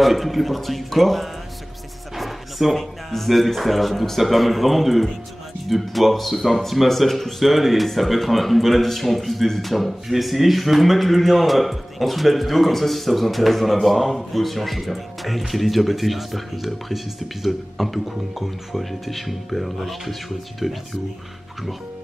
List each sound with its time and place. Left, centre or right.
0.0 s speech: centre
2.1 s music: centre
3.3 s speech: centre